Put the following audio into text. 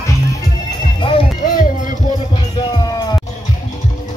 Oh, maame foɔ bɛpa saa.